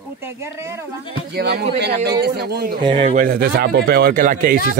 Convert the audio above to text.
Usted es guerrero, va. Llevamos apenas 20 segundos. Qué vergüenza este sapo, peor que la Casey.